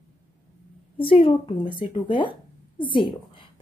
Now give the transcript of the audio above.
0, 2 में से 2 गया 0।